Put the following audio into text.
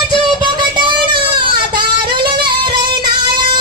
చూపొకటైనా దారులు వేరైనాయా.